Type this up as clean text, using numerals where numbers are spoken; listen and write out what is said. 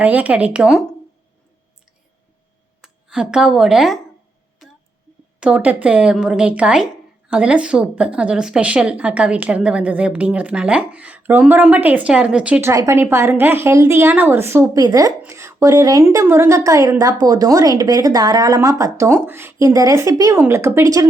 நிறைய கிடைக்கும். அக்காவோட தோட்டத்து முருங்கைக்காய், அதில் சூப்பு, அது ஒரு ஸ்பெஷல் அக்கா வீட்டிலேருந்து வந்தது அப்படிங்கிறதுனால ரொம்ப ரொம்ப டேஸ்ட்டாக இருந்துச்சு. ட்ரை பண்ணி பாருங்கள். ஹெல்த்தியான ஒரு சூப் இது. ஒரு 2 முருங்கைக்காய் இருந்தால் போதும், 2 பேருக்கு தாராளமாக பத்தும். இந்த ரெசிபி உங்களுக்கு பிடிச்சிருந்தா.